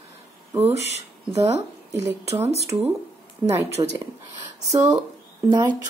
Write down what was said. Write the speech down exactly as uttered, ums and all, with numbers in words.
Push the electrons to nitrogen. So nitrogen.